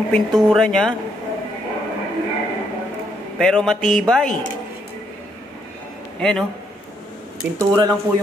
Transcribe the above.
Pintura niya. Pero matibay. Ayan oh. Pintura lang po yung